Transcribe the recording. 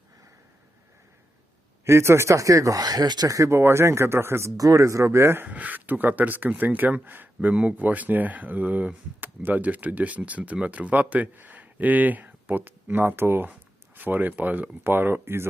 I coś takiego. Jeszcze chyba łazienkę trochę z góry zrobię sztukaterskim tynkiem, bym mógł właśnie dać jeszcze 10 cm waty i na to folię paroizolacyjną.